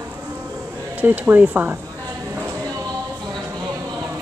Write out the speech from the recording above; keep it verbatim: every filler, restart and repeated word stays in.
two twenty-five.